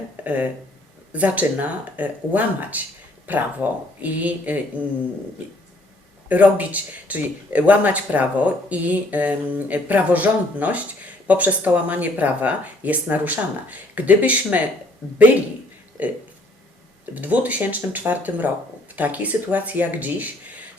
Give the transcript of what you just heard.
Zaczyna łamać prawo i robić, czyli łamać prawo i praworządność poprzez to łamanie prawa jest naruszana. Gdybyśmy byli w 2004 roku w takiej sytuacji jak dziś,